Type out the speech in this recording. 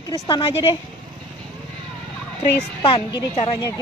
Kristan aja deh. Kristan, gini caranya.